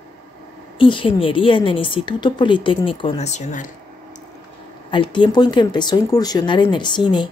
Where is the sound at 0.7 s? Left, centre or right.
Left.